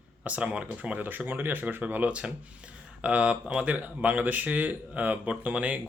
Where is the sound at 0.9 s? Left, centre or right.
Right.